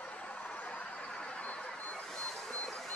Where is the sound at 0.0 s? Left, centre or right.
Left.